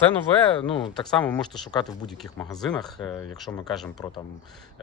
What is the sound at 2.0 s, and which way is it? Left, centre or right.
Speech, centre.